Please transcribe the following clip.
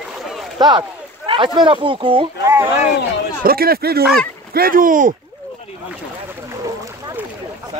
Tak, ať jsme na půlku. Rokine, v klidu, v klidu!